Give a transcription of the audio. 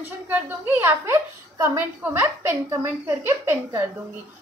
कर दूंगी या फिर कमेंट को मैं पिन कमेंट करके पिन कर दूंगी।